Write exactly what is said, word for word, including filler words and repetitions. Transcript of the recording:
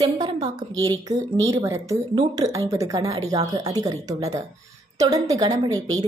செம்பரம்பாக்கம் ஏரிக்கு நீர்வரத்து நூற்று ஐம்பது கன அடியாக அதிகரித்துள்ளது. தொடர்ந்து கனமழை பெய்து.